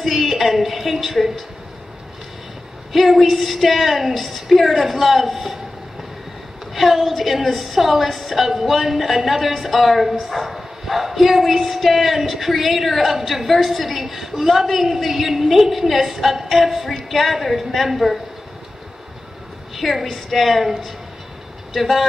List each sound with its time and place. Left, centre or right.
0.0 s a woman's voice: centre
2.9 s a woman's voice: centre
6.7 s a woman's voice: centre
19.7 s a woman's voice: centre